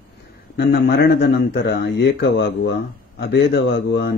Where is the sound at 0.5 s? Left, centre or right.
Left.